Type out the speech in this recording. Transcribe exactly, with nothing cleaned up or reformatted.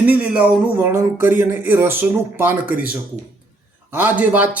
લીલાઓનું વર્ણન કરી અને એ રસનું પાન કરી શકું. આ જે વાત.